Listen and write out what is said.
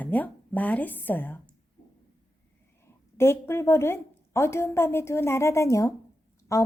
말했어요. 내 꿀벌은 어두운 밤에도 날아다녀.